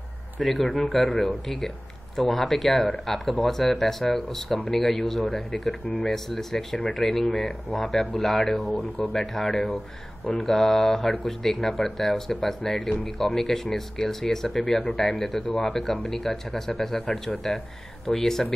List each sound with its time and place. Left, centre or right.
0.4 s speech: centre
7.2 s speech: centre
7.7 s speech: centre
8.7 s speech: left
9.1 s speech: centre